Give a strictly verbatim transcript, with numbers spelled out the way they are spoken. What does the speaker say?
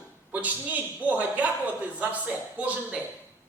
Почніть Бога дякувати за все кожен день.